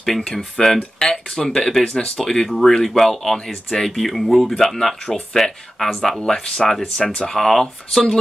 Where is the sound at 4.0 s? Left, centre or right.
Centre.